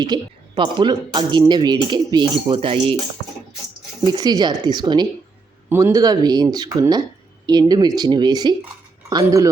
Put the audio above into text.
పప్పులు ఆ గిన్నె వేడికే వేగిపోతాయి. మిక్సీ జార్ తీసుకొని ముందుగా వేయించుకున్న ఎండుమిర్చిని వేసి అందులో.